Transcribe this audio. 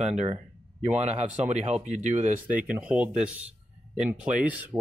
Fender. You want to have somebody help you do this. They can hold this in place.